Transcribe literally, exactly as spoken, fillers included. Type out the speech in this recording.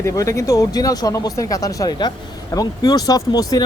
দেবো। এটা কিন্তু অরিজিনাল স্বর্ণ মসলিন কাতান শাড়িটা এবং pure soft muslin.